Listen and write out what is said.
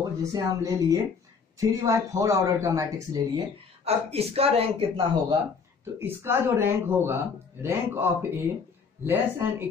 जैसे हम ले लिए 3 बाय 4 ऑर्डर का मैट्रिक्स ले लिए। अब इसका रैंक कितना होगा, तो इसका जो रैंक होगा, rank of A less and।